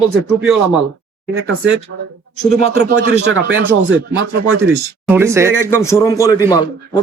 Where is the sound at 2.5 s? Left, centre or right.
Centre.